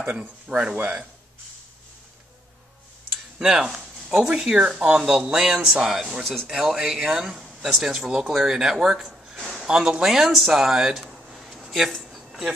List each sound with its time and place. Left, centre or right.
0.0 s speech: right
3.3 s speech: centre
6.2 s speech: centre
6.5 s speech: centre
12.0 s a sound: centre